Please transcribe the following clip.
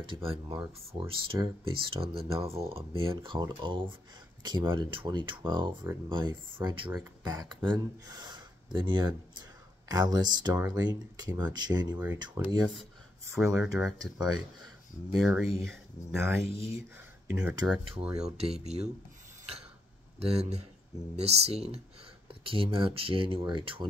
Directed by Mark Forster, based on the novel A Man Called Ove, that came out in 2012, written by Fredrik Backman. Then you had Alice Darling, came out January 20th. Thriller directed by Mary Nighy in her directorial debut. Then Missing, that came out January 20.